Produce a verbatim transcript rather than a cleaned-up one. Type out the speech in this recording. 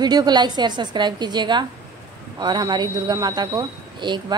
Video को like share subscribe कीजिएगा और हमारी दुर्गा माता को एक बार।